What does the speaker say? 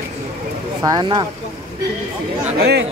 Sayanna.